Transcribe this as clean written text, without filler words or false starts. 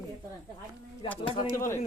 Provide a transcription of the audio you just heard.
ছাড়তে পারে।